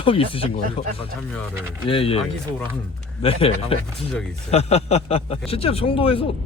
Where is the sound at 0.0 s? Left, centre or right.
Centre.